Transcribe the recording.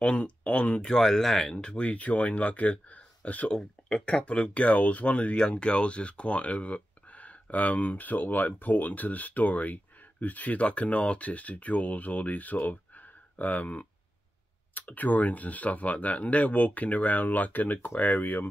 On dry land, we join like a sort of a couple of girls. One of the young girls is quite sort of like important to the story. She's like an artist who draws all these sort of drawings and stuff like that. And they're walking around like an aquarium.